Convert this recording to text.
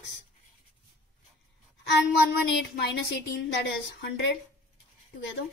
And 118 minus 18, that is 100 together.